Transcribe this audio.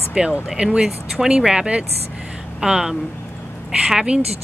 Build. And with 20 rabbits, having to